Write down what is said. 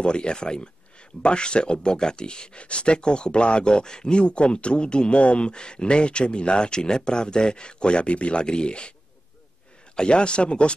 Govori Efraim. Baš se obogatih, stekoh blago, ni u kom trudu mom neće mi naći nepravde koja bi bila grijeh. A ja sam